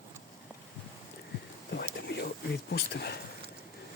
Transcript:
Давайте ми його відпустимо.